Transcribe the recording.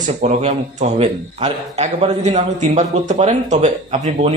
সে পরকীয়া মুক্ত হবেন। আর একবারে যদি না হয় তিনবার করতে পারেন, তবে আপনি বৌনি।